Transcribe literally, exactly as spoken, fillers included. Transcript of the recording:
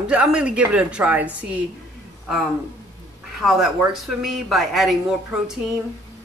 I'm gonna give it a try and see um, how that works for me by adding more protein.